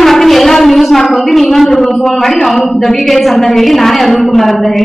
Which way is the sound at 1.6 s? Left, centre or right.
Centre.